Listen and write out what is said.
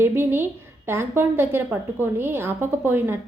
బేబీని tank bund దగ్గర పట్టుకొని ఆపకపోయినట్టు.